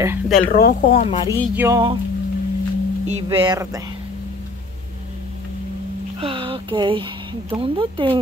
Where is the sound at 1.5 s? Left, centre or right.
Centre.